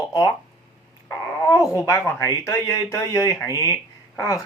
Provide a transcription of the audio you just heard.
ออก อ๋อ ครูบาก็ไหเตยเยยเตยเยยไห